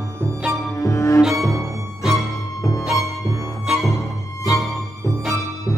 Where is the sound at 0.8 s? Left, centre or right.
Left.